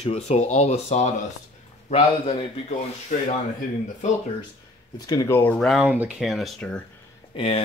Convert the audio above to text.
To it, so all the sawdust, rather than it be going straight on and hitting the filters, it's going to go around the canister and